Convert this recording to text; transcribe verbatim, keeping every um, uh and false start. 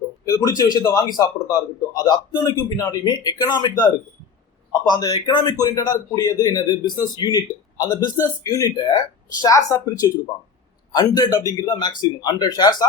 இது பிடிச்ச விஷயத்த வாங்கி சாப்பிட்றதா இருக்கட்டும், அது அத்தனைக்கும் பின்னாடியுமே எக்கனாமிக் தான் இருக்கு. அப்ப அந்த எக்கனாமிக் ஓரியன்டா இருக்கக்கூடியது என்னது? Business unit. அந்த பிசினஸ் யூனிட்டை ஷேர்ஸா பிரிச்சு வச்சிருப்பாங்க. ஹண்ட்ரட் அப்படிங்கிறதா மேக்ஸிமம், ஹண்ட்ரட் ஷேர்ஸா.